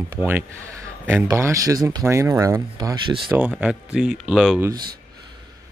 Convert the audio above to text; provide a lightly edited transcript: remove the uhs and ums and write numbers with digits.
Point. And Bosch isn't playing around. Bosch is still at the Lowe's.